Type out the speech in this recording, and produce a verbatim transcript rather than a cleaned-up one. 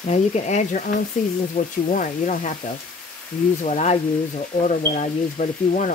Now you can add your own seasons what you want. You don't have to use what I use or order what I use, but if you want to